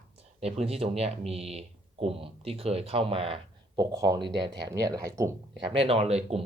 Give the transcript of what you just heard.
ในพื้นที่ตรงนี้มีกลุ่มที่เคยเข้ามาปกครองดินแดนแถบนี้หลายกลุ่มนะครับแน่นอนเลยกลุ่ม